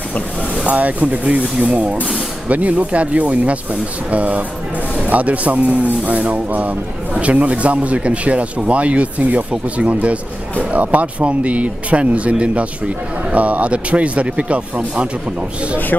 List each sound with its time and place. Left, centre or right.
0.7 s speech: right